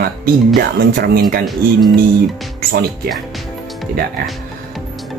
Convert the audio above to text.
Tidak mencerminkan ini Sonic ya. Tidak ya.